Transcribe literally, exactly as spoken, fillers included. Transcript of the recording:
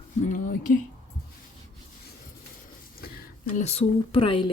നിങ്ങൾ നോക്കിയേ, നല്ല സൂപ്പറായില്ലേ?